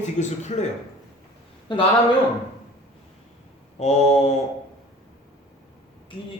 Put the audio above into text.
디귿을 풀래요. 나라면 이